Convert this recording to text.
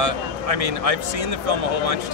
I mean, I've seen the film a whole bunch of